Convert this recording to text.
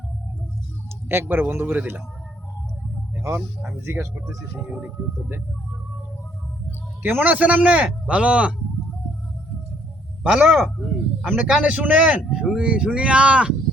একবারে বন্ধ করে দিলাম। এখন আমি জিজ্ঞাসা করতেছি, সেই উনি কি উত্তর দেয়। কেমন আছেন আপনি? ভালো। ভালো? আপনি কানে শুনেন? শুনি, শুনিয়া।